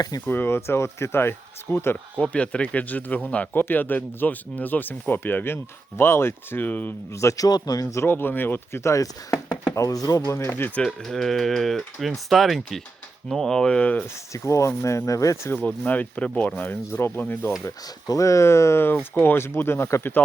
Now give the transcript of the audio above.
Технікою, оце от Китай скутер, копія 3 KG двигуна. Копія, де не зовсім копія. Він валить зачотно, він зроблений, от китаєць, але зроблений, дивіться, він старенький, ну але стекло не вицвіло, навіть приборна, він зроблений добре. Коли в когось буде на капітал.